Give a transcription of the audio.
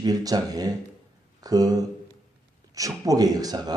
21장에 그 축복의 역사가.